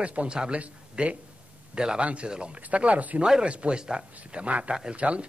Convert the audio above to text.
Responsables del avance del hombre. Está claro, si no hay respuesta, si te mata el challenge.